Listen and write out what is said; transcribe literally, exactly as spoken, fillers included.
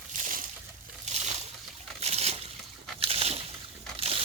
(no speech)